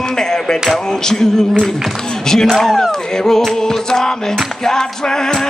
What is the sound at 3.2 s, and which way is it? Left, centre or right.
Music, left.